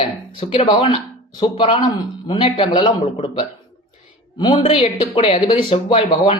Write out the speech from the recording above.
சுக்கிர பகவான் சூப்பரான முன்னேற்றங்கள் எல்லாம் உங்களுக்கு கொடுப்பார். 3, 8 கூடிய அதிபதி செவ்வாய் பகவான்.